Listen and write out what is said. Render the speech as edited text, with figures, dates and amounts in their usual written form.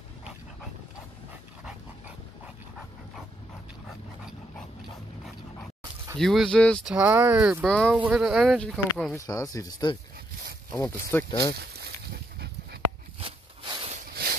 You was just tired, bro. Where the energy come from? He said, I see the stick. I want the stick, Dad.